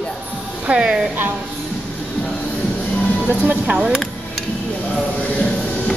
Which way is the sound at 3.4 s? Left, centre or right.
Right.